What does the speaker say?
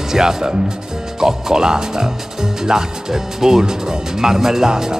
Coccolata, latte, burro, marmellata.